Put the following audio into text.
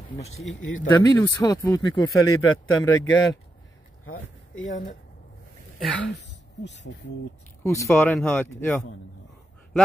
Most hirtelen. De -6 volt, mikor felébredtem reggel. Hát ilyen 20 fok volt. 20 Fahrenheit, ja.